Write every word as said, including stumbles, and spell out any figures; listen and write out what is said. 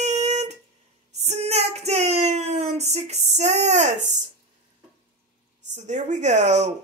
Snackdown! Success! So there we go.